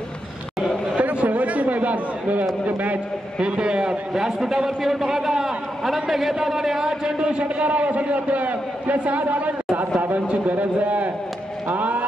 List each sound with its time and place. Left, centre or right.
0.9 s chatter: right
2.6 s a man's voice: right
3.3 s a man's voice: right
4.1 s a man's voice: centre
7.2 s a man's voice: right